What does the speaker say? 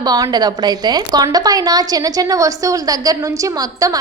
బాగుండేది అప్పుడైతే. కొండపైన చిన్న చిన్న వస్తువుల దగ్గర నుంచి మొత్తం.